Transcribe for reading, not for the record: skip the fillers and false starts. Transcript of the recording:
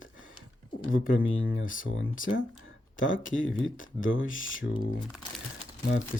випромінення сонця, так і від дощу. Надпис.